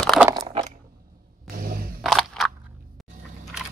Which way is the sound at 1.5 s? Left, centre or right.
Right.